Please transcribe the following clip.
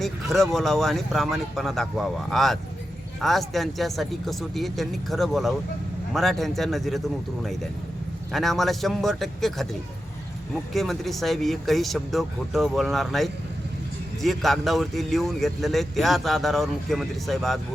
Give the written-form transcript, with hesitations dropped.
खरं बोलावं आणि प्रामाणिकपणा दाखवावा. आज आज त्यांच्यासाठी कसोटी आहे, त्यांनी खरं बोलावं, मराठ्यांच्या नजरेतून उतरू नये त्यांनी. आणि आम्हाला 100% खात्री, मुख्यमंत्री साहेब एकही शब्द खोटं बोलणार नाहीत. जे कागदावरती लिहून घेतलेलं आहे त्याच आधारावर मुख्यमंत्री साहेब आज.